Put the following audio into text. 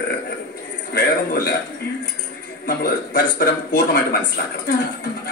വേറൊന്നുമല്ല, നമ്മള് പരസ്പരം പൂർണ്ണമായിട്ട് മനസ്സിലാക്കണം.